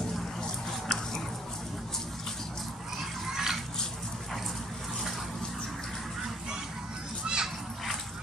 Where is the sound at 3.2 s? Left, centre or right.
Centre.